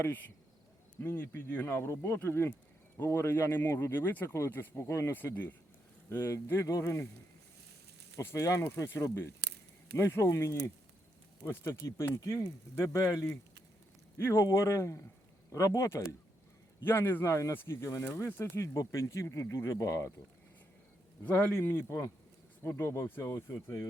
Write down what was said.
Товариш мені підігнав роботу, він говорить: "Я не можу дивитися, коли ти спокійно сидиш. Ти должен постійно щось робити". Знайшов мені ось такі пеньки дебелі і говорить: "Работай". Я не знаю, наскільки мене вистачить, бо пеньків тут дуже багато. Взагалі мені сподобався ось оцей.